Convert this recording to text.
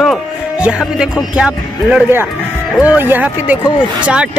यहाँ पे देखो क्या लड़ गया। ओ यहाँ पे देखो चार।